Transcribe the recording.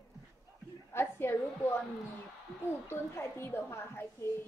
而且如果你不蹲太低的话，还可以。